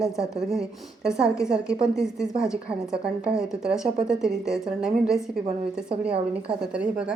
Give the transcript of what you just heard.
जातात घरी, तर सारखी सारखी पण तीच तीच भाजी खाण्याचा कंटाळा येतो. तर अशा पद्धतीने ते जर नवीन रेसिपी बनवली तर सगळी आवडीने खातात. तर हे बघा.